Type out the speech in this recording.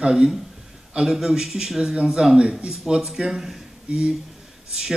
Halin, ale był ściśle związany i z Płockiem, i z